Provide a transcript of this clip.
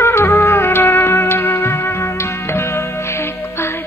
একবার।